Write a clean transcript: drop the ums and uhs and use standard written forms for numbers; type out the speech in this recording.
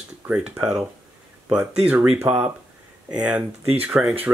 Great to pedal. But these are repop, and these cranks